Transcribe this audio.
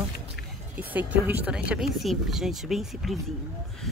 Esse aqui, o restaurante é bem simples, gente, bem simplesinho.